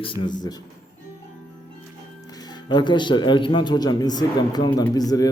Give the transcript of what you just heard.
Göreceksinizdir. Arkadaşlar, Ercüment Hocam Instagram kanalından bizlere